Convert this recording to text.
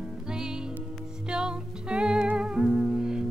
Please don't turn.